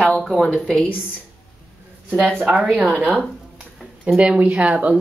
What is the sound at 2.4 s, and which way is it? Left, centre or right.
Speech, right.